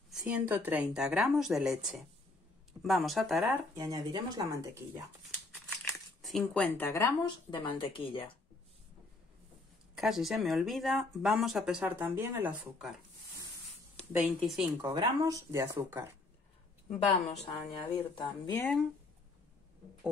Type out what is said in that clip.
130 gramos de leche. Vamos a tarar y añadiremos la mantequilla. 50 gramos de mantequilla. Casi se me olvida, vamos a pesar también el azúcar. 25 gramos de azúcar. Vamos a añadir también